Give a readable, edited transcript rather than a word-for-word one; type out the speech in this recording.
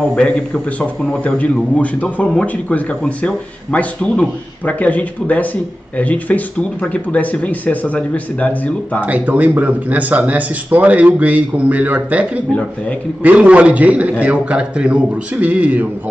Albergue porque o pessoal ficou no hotel de luxo. Então foi um monte de coisa que aconteceu, mas tudo para que a gente pudesse, a gente fez tudo para que pudesse vencer essas adversidades e lutar. Então lembrando que nessa história eu ganhei como melhor técnico. Melhor técnico. Pelo Oli Jay, né? Que é o cara que treinou o Bruce Lee, o